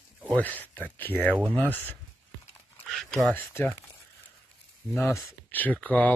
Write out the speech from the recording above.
Ось таке у нас щастя нас чекало.